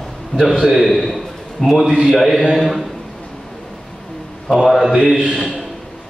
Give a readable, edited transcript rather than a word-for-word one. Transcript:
जब से मोदी जी आए हैं, हमारा देश।